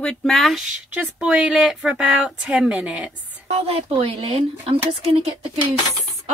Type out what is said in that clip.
Wood mash, just boil it for about 10 minutes. While they're boiling, I'm just going to get the goose.